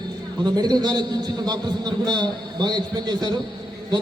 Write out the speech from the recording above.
మన medical college నుంచి doctors అందరూ కూడా బాగా ఎక్స్ప్లెయిన్ చేశారు.